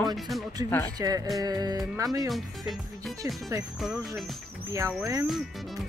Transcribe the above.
Słońcem, oczywiście. Tak. Mamy ją, jak widzicie, tutaj w kolorze białym.